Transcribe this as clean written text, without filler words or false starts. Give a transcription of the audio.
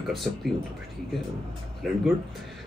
कर सकती हूँ तो फिर ठीक है, well and good.